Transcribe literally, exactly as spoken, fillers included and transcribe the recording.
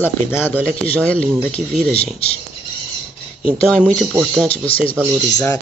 Lapidado, olha que joia linda que vira, gente. Então, é muito importante vocês valorizar.